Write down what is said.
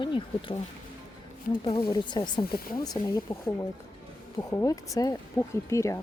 Хутро. Ну, я говорю, це синтепон, це не є пуховик. Пуховик — це пух і піря.